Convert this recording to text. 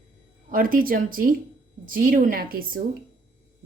અડધી ચમચી જીરું નાખીશું.